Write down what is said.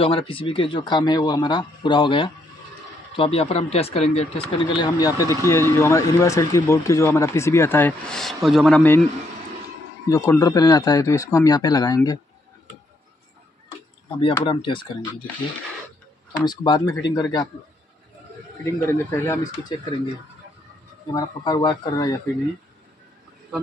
जो हमारा पीसीबी के जो काम है वो हमारा पूरा हो गया। तो अब यहाँ पर हम टेस्ट करेंगे। टेस्ट करने के लिए हम यहाँ पे देखिए जो हमारा यूनिवर्सल की बोर्ड की जो हमारा पीसीबी आता है और जो हमारा मेन जो कंट्रोल पैनल आता है, तो इसको हम यहाँ पे लगाएंगे। अब यहाँ पर हम टेस्ट करेंगे। देखिए तो हम इसको बाद में फिटिंग करके आप फिटिंग करेंगे, पहले हम इसको चेक करेंगे कि हमारा प्रॉपर वर्क कर रहा है या फिर नहीं। तो हम